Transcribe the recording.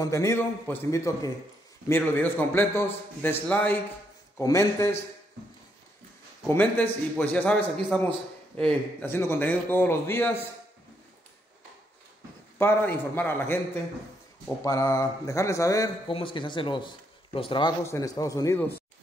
Contenido, pues te invito a que mires los videos completos, des like, comentes y pues ya sabes, aquí estamos haciendo contenido todos los días para informar a la gente o para dejarles saber cómo es que se hacen los trabajos en Estados Unidos.